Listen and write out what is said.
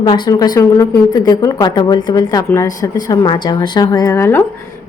বাসন কাসনগুলো কিন্তু দেখুন কথা বলতে বলতে আপনার সাথে সব মাজা ঘষা হয়ে গেল।